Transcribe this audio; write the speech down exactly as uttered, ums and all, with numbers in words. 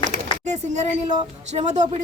సింగరేణిలో శ్రమ దోపిడీ.